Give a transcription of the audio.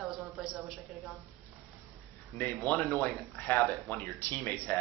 That was one of the places I wish I could have gone. Name one annoying habit one of your teammates has.